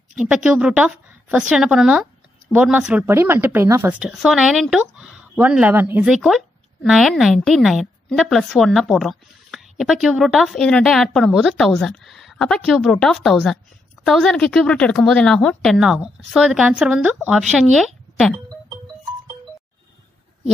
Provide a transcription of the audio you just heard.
இப்போ cube root of first என்ன பண்ணணும்? Board mass rule படி மல்டிப்ளை தான் first. So 9 into 111 is equal 999. இந்த ப்ளஸ் ஒன்னை போடுறோம். இப்போ cube root of இது ரெண்டையும் ஆட் பண்ணும்போது 1000. அப்போ cube root of 1000. 1000க்கு cube root எடுக்கும்போது என்ன ஆகும்? 10 ஆகும். ஸோ இதுக்கு ஆன்சர் வந்து ஆப்ஷன் ஏ 10.